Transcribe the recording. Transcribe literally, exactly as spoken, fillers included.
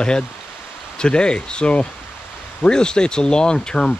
Ahead today. So real estate's a long-term